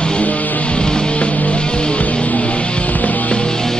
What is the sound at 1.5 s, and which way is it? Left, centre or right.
Music, left.